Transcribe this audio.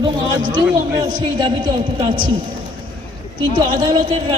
এবং আজকেও আমরা সেই দাবিতে অটুট আছি, কিন্তু আদালতের।